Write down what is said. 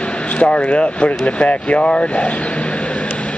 Start it up, put it in the backyard.